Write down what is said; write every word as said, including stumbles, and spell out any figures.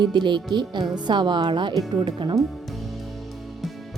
ഇതിലേക്ക് സവാള ഇട്ട് കൊടുക്കണം.